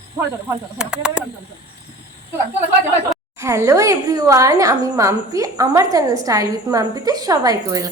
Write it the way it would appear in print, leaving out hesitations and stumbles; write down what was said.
ঘরে চলো, ঘরে চলো, চলো, চলো, চলো, চলো। হ্যালো এভরিওয়ান, আমি মাম্পি। আমার channel style with মাম্পিতে সবাইকে welcome.